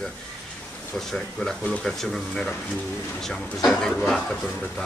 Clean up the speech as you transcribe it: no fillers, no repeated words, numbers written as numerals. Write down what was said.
Forse quella collocazione non era più, diciamo così, adeguata per un reparto.